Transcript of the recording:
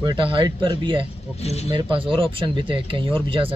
Quetta height पर भी है और मेरे पास और ऑप्शन भी थे, कहीं और भी जा सकता।